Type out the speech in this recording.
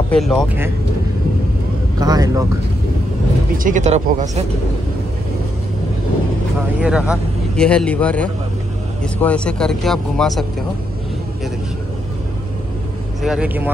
पे लॉक है, कहाँ है लॉक? पीछे की तरफ होगा सर। हाँ ये रहा, ये है लीवर है, इसको ऐसे करके आप घुमा सकते हो। ये देखिए ऐसे करके घुमा।